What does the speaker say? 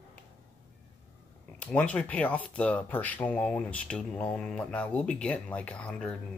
Once we pay off the personal loan and student loan and whatnot, we'll be getting like 100.